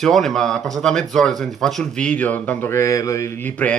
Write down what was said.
Ma è passata mezz'ora, senti, faccio il video, tanto che li premi.